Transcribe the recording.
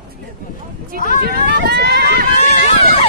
छिटो छिटो।